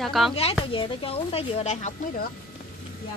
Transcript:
Sao con? Gái tao về tao cho uống tới vừa đại học mới được.